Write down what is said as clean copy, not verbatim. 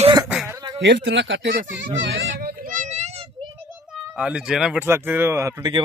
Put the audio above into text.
ಹೇಳ್ತಿಲ್ಲ ಕಟ್ಟಿದೆ. ಅಲ್ಲಿ ಜನ ಬಿಡ್ಸಲಾಗ್ತಿದ್ರು ಹಟ್ಟುಟಿಗೆ.